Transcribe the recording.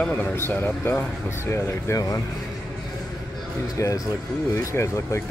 Some of them are set up though. Let's see how they're doing. These guys look, ooh, these guys look like